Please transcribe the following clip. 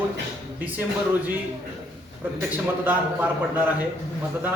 डिसेंबर रोजी प्रत्यक्ष मतदान पार पडणार आहे. मतदान.